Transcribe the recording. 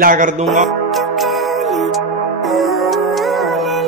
कर दूंगा।